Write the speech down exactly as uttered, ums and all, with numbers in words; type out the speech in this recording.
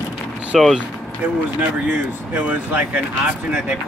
So it was never used. It was like an option that they put.